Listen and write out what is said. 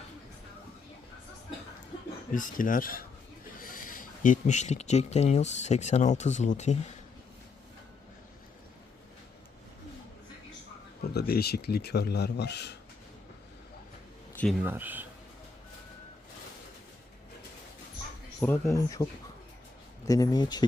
Viskiler. 70'lik Jack Daniels 86 zloty. Burada değişik likörler var. Cinler. Burada en çok denemeye